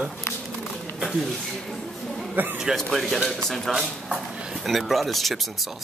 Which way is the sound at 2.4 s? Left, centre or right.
Right.